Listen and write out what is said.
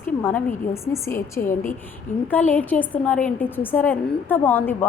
మన వీడియోస్ని షేర్ చేయండి. ఇంకా లేట్ చేస్తున్నారు ఏంటి? చూసారా ఎంత బాగుంది.